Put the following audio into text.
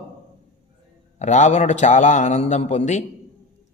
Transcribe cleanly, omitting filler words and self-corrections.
రావణుడు చాలా ఆనందం పొంది.